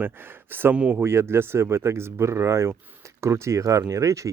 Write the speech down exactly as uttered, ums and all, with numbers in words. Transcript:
В самого я для себе так збираю круті гарні речі.